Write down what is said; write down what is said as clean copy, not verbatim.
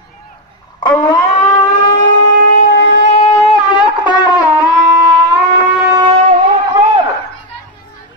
الله أكبر، الله أكبر.